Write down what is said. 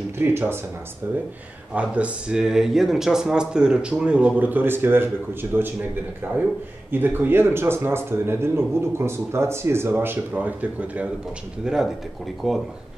3 časa nastave, a da se jedan čas nastave računaju laboratorijske vežbe koje će doći negde na kraju i da kao jedan čas nastave nedeljno budu konsultacije za vaše projekte koje treba da počnete da radite, koliko odmah.